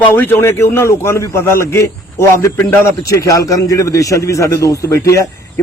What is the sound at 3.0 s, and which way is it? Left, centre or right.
A man's voice, left.